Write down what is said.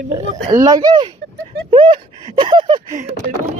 Lagi.